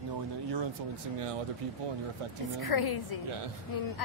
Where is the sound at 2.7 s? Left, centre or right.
Left.